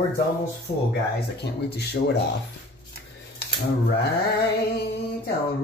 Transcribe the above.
It's almost full, guys. I can't wait to show it off. All right.